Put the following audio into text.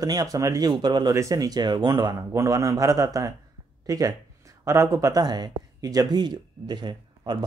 नहीं, आप समझ लीजिए ऊपर वाला उड़ीसा, नीचे है गोंडवाना, गोंडवाना में भारत आता है, ठीक है। और आपको पता है कि जब भी देखें और।